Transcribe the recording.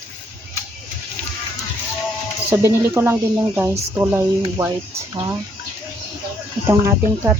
So, binili ko lang din yung guys, kulay white ha. Itong ating cat.